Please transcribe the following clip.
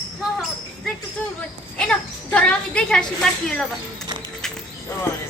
হ্যাঁ হ্যাঁ, দেখতে তো হইবই। এই নাও, ধরো, আমি দেখে আসি মার কি হলো আবার।